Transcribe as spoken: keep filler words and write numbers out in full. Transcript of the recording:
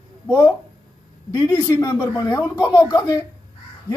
वो D D C member बने हैं, उनको मौका दें। ये।